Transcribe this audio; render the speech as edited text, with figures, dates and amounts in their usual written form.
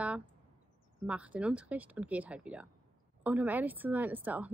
Macht den Unterricht und geht halt wieder. Und um ehrlich zu sein, ist da auch